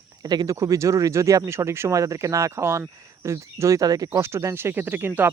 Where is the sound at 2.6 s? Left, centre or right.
Right.